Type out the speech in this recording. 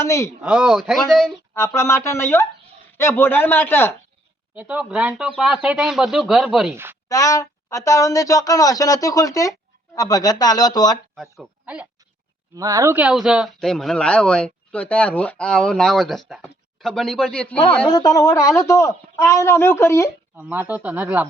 નહીં. હો, થઈ જાય ને. આપણા માટે નહીં હો, એ બોડાણ માટે. એ તો ગ્રાન્ટો પાસ થઈ થઈ બધું ઘર ભર્યું. તાર અત્યારે સુધી ચોકન હશે નથી ખુલતી. આ ભગત ના આલ્યો તો. વાત કહું. મારું કેવું છે? તે મને લાયો હોય તો અત્યારે આવો ના હોય રસ્તા, ખબર નહીં પડતી એટલી યાર. પણ અમે તો તને વોટ આલ્યો તો આ એને અમે એવું કરીએ. અમાર તો તને જ લાભ.